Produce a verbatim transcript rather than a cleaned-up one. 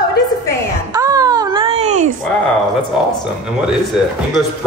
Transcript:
Oh, it is a fan. Oh, nice. Wow, that's awesome. And what is it? English.